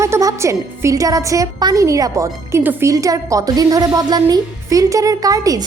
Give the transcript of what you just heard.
হয়তো ভাবছেন ফিল্টার আছে, পানি নিরাপদ, কিন্তু ফিল্টার কতদিন ধরে বদলাননি? ফিল্টারের কার্টিজ।